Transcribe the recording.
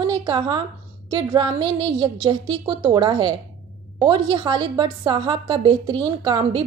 उन्होंने कहा कि ड्रामे ने यकजहती को तोड़ा है और ये खालिद भट्ट साहब का बेहतरीन काम भी।